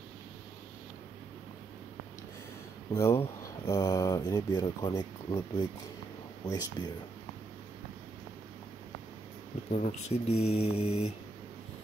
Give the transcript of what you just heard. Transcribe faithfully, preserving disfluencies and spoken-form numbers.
Well, uh, ini bir ikonik Ludwig Weissbier. Diproduksi di.